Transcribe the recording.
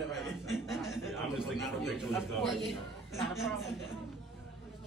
Yeah, I'm just thinking for pictures and stuff. Of course. Not a problem.